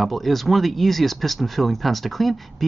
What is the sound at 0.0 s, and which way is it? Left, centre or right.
Speech, centre.